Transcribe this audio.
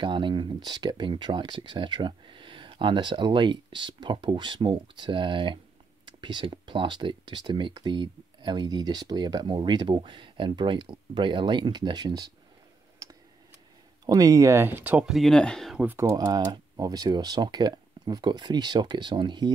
scanning and skipping tracks, etc. And this a light purple smoked piece of plastic just to make the LED display a bit more readable in brighter lighting conditions. On the top of the unit we've got obviously our socket. We've got three sockets on here.